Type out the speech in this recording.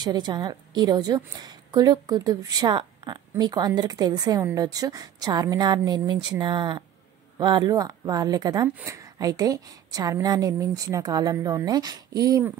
Channel. ఈరోజు కులీ కుతుబ్ షా మీకు అందరికీ తెలిసే ఉండొచ్చు. చార్మినార్ నిర్మించిన వాళ్ళు వాళ్ళే కదా. అయితే చార్మినార్ నిర్మించిన కాలంలోనే ఈ